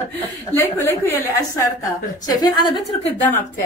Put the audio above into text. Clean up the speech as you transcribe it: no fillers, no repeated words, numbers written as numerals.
ليكو ليكو يلي قشرتها، شايفين أنا بترك الدنب.